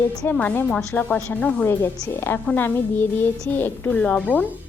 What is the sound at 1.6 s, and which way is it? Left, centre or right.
A woman's voice, left.